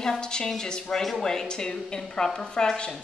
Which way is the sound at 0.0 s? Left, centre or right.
Centre.